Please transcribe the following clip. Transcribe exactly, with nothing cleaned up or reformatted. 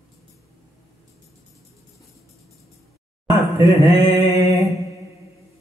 हैं।